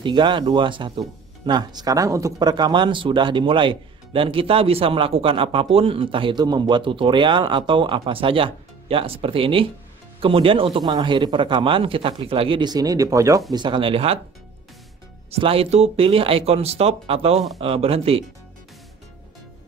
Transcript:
3, 2, 1. Nah, sekarang untuk perekaman sudah dimulai. Dan kita bisa melakukan apapun, entah itu membuat tutorial atau apa saja. Ya, seperti ini. Kemudian untuk mengakhiri perekaman, kita klik lagi di sini di pojok, bisa kalian lihat. Setelah itu pilih icon stop atau berhenti.